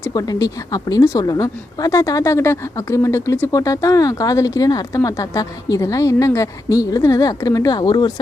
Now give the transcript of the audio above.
போட்டேன்டி அப்படின்னு சொல்லணும். பார்த்தா தாத்தா கிட்ட அக்ரிமெண்ட்டை கிழிச்சு போட்டால் தான் காதலிக்கிறேன்னு அர்த்தமா தாத்தா? இதெல்லாம் என்னங்க, நீ எழுதுனது அக்ரிமெண்ட்டு ஒரு வருஷம்.